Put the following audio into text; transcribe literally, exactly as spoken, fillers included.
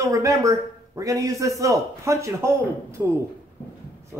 Remember, we're gonna use this little punch and hole tool. So